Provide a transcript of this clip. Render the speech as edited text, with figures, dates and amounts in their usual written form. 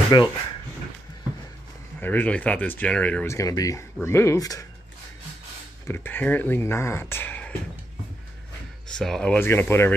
Built. I originally thought this generator was going to be removed, but apparently not. So I was going to put everything.